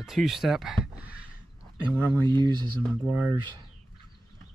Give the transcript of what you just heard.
Two-step, and what I'm going to use is a Meguiar's.